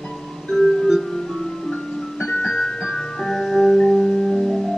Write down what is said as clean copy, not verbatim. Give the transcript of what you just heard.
(no speech)